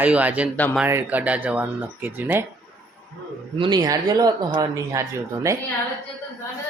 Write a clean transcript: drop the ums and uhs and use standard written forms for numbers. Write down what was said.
આવ્યું આજે તમારે કડા જવાનું નક્કી થયું ને? હું નિહાર ગયેલો હતો. હા, નિહાર ગયો હતો ને.